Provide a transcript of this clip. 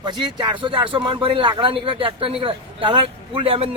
પછી 400 400 મણ ભરીને લાકડા નીકળે, ટ્રેક્ટર નીકળે, ત્યારે પુલ ડેમેજ.